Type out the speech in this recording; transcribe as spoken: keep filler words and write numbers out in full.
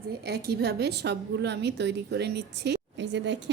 যে একইভাবে সবগুলো আমি তৈরি করে নিচ্ছি। এই যে দেখেন।